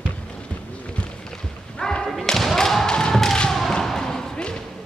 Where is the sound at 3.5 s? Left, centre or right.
Centre.